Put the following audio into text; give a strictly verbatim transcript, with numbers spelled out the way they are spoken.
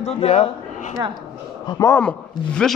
Do the, Yeah. Yeah. Mom, visual.